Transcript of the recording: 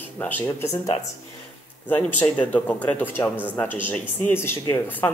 naszej reprezentacji. Zanim przejdę do konkretów, chciałbym zaznaczyć, że istnieje coś takiego jak fan.